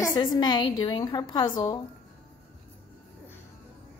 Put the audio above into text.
This is May doing her puzzle.